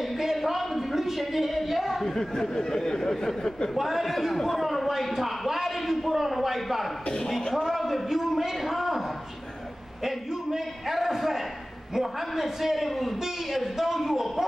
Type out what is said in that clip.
You can't talk, but you at least shake your head, yeah. Why do you put on a white top? Why did you put on a white bottom? Because if you make Hajj and you make Arafat, Muhammad said it will be as though you were